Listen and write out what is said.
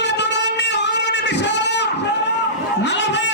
దూరాన్ని 6 నిమిషాల 40.